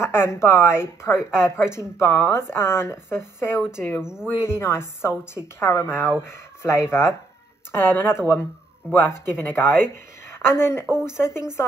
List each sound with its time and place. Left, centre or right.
0.0 s a woman's voice: left
4.0 s speech: centre
4.4 s a woman's voice: left